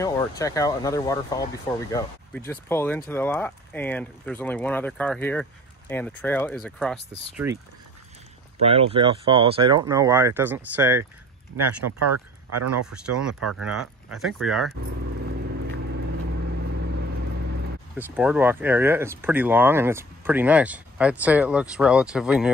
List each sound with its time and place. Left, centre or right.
0.0 s speech: centre
11.5 s speech: right
13.6 s speech: centre
17.9 s speech: centre